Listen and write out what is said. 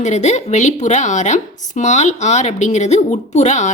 வெளிப்புற ஆரம், small R அப்படிங்கிறது உட்புற ஆரம்.